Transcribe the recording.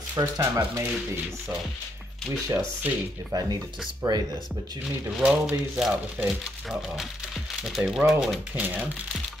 First time I've made these, so we shall see if I needed to spray this. But you need to roll these out with a rolling pin.